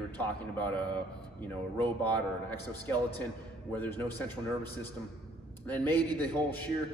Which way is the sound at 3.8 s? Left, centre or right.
Centre.